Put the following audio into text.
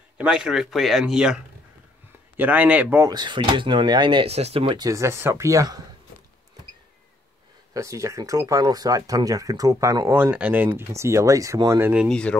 Your microwave plate in here. Your iNet box for using on the iNet system, which is this up here. This is your control panel, so that turns your control panel on, and then you can see your lights come on, and then these are